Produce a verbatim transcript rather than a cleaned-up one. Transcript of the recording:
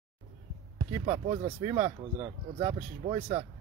Ekipa, pozdrav svima. Pozdrav. Od Zaprešić Boysa.